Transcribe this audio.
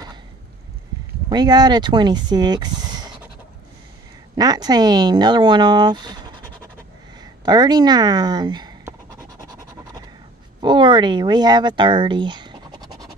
We got a 26. 19, another one off. 39. 40, we have a 30.